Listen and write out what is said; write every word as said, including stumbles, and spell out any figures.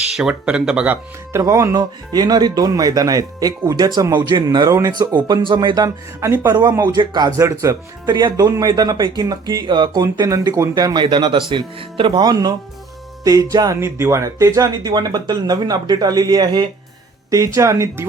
शेवटपर्यंत बघा. तर भावांनो, येणारी दोन मैदान आहेत. एक उद्याचं मौजे नरवणेचं ओपनचं मैदान आणि परवा मौजे काझडचं. तर या दोन मैदानापैकी नक्की अ, कोणते नंदी कोणत्या मैदानात असेल? तर भावांनो, तेजा आणि दिवाण्या. तेजा आणि दिवाण्याबद्दल नवीन अपडेट आलेली आहे. तेजा आणि दिवा.